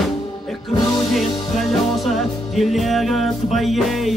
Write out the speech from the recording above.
И крутит колеса телега твоей.